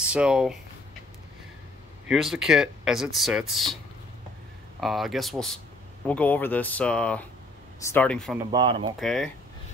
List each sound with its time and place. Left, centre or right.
0.0 s speech: centre
2.0 s speech: centre
4.7 s speech: centre
8.4 s speech: centre
9.0 s speech: centre